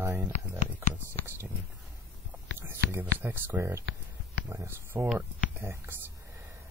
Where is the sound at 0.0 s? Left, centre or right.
Right.